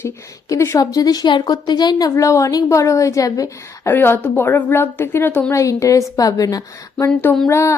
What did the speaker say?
কিন্তু সব যদি শেয়ার করতে যাই না, ভ্লগ অনেক বড় হয়ে যাবে। আর ওই অত বড় ভ্লগ দেখতে না তোমরা ইন্টারেস্ট পাবে না, মানে তোমরা।